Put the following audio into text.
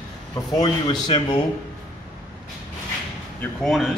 Before you assemble your corners,